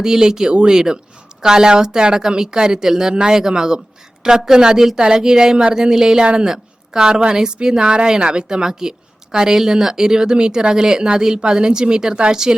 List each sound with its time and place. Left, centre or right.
0.0 s a woman's voice: right
0.5 s speech: right
1.4 s a woman's voice: right